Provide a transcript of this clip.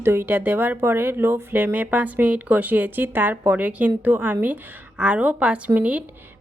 দইটা দেওয়ার পরে লো ফ্লেমে 5 মিনিট কষিয়েছি। তারপরে কিন্তু আমি আরও 5 মিনিট।